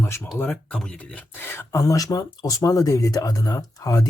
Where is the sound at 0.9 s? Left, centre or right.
Centre.